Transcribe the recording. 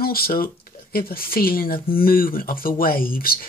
Also give a feeling of movement of the waves.